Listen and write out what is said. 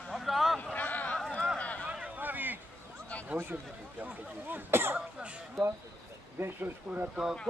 Większość kurwa to.